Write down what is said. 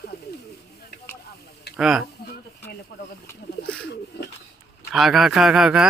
হ্যাঁ, খা খা খা খা খা।